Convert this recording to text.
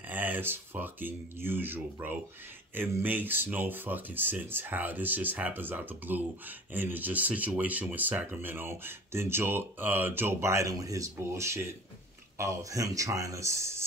As fucking usual, bro. It makes no fucking sense how this just happens out the blue, and it's just situation with Sacramento. Then Joe Biden with his bullshit of him trying to